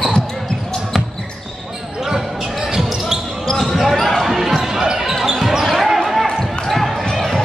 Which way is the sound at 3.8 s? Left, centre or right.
Centre.